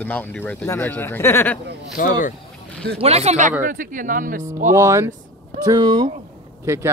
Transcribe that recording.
The Mountain Dew right there. You actually drink it. Cover. So, when I come back, we're going to take the anonymous off. 1, 2, Kit Kat.